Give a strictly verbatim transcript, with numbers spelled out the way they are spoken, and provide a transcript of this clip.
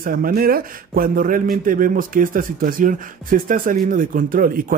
Esa manera cuando realmente vemos que esta situación se está saliendo de control y cuando